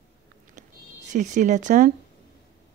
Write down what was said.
سلسلتان.